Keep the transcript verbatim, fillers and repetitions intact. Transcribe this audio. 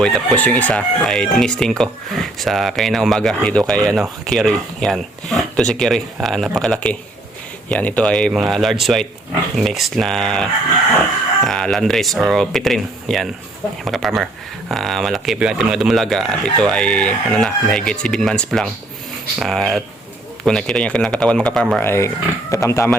Tapos yung isa ay tinisting ko sa kanina umaga dito kay ano, Kiri. Yan. Ito si Kiri, ah, napakalaki. Yan, ito ay mga large white mixed na uh, landrace or Pietrain. Yan, mga farmer. Ah, malaki po yung ating mga dumalaga at ito ay ano na, mahigit seven months pa lang. At kung nakita niyo kanilang katawan, mga farmer, ay katamtaman.